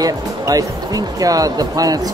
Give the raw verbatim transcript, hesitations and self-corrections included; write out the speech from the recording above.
I think uh, the planet's.